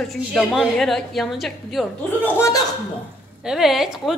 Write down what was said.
Çünkü damağım yanacak biliyorum. Tuzunu koyduk mu? Evet.